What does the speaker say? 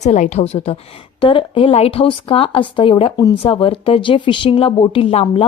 Light house होतं. तर हे लाईट हाऊस का असतं एवढ्या उंचावर? तर जे फिशिंगला बोटी लांब लांब.